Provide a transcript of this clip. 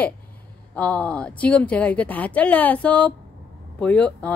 지금 제가 이거 다 잘라서